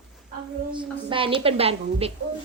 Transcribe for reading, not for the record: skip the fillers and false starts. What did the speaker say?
แบรนด์นี้เป็นแบรนด์ของเด็ก